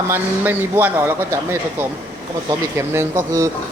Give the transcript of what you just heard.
มันไม่มีบ้วนออกเราก็จะไม่ผสมก็ผสมอีกเข็มหนึ่งก็คือ